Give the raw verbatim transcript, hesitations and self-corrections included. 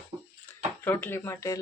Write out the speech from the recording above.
રોટલી માટે.